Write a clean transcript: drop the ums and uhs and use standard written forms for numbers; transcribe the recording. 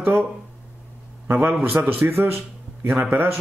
Να βάλουν μπροστά το στήθος για να περάσουν.